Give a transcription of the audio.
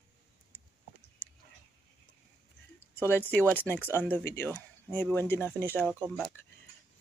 So let's see what's next on the video. Maybe when dinner finish, I'll come back.